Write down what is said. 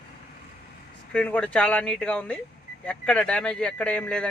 Screen కూడా చాలా నీట్గా ఉంది. ఎక్కడ డ్యామేజ్ ఎక్కడ ఏం లేదండి.